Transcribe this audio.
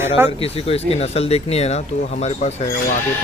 और अगर किसी को इसकी नस्ल देखनी है ना तो हमारे पास है वो आगे।